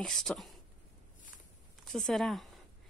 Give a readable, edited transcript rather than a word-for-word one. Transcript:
Next చూసారా?